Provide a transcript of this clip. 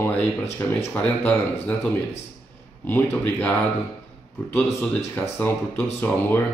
Aí praticamente 40 anos, né, Tomires? Muito obrigado por toda a sua dedicação, por todo o seu amor.